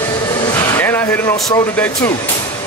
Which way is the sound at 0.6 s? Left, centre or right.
Centre.